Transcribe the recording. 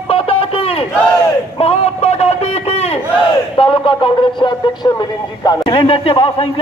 माता की, महात्मा गांधी की. तालुका काँग्रेसचे अध्यक्ष मिलिंदजी काना. सिलेंडरचे भाव सांगितले.